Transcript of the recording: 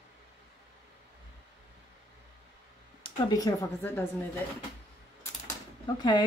But be careful because it does move it. Okay,